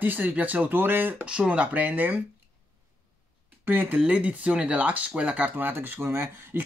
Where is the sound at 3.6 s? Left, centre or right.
Right.